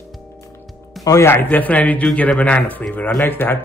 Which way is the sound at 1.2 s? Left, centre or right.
Left.